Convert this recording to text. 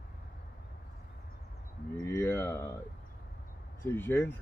Ja, c'est.